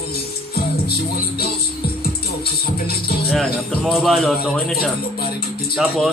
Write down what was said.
Ayan, after mo mabalot, okay na siya. Tapos,